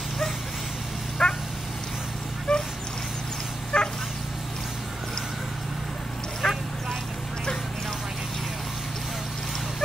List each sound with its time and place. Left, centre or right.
1.2 s dog: centre
2.5 s dog: centre
3.7 s dog: left
6.4 s a sound: centre